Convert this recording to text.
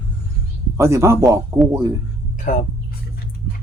เขาสิมาบอกกูนี่ ครับ